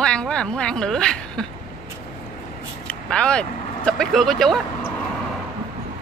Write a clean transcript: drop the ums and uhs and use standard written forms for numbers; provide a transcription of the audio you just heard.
Muốn ăn quá à, muốn ăn nữa. Bảo ơi, sụp cái cửa của chú á.